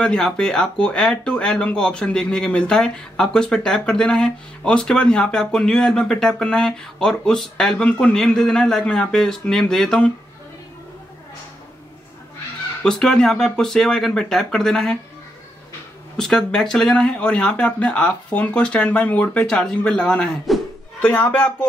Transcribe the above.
बाद यहाँ पे आपको add to album का ऑप्शन देखने के मिलता है, आपको इस पर टैप कर देना है। और उसके बाद यहाँ पे आपको न्यू एल्बम पे टैप करना है और उस एल्बम को नेम दे देना है। लाइक मैं यहाँ पे नेम दे देता हूँ। उसके बाद यहाँ पे आपको सेव आइकन पे टैप कर देना है। उसके बाद बैक चले जाना है और यहाँ पे आपने आप फोन को stand by mode पे चार्जिंग पे लगाना है। तो यहाँ पे आपको